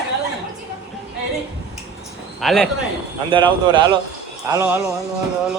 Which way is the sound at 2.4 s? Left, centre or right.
Centre.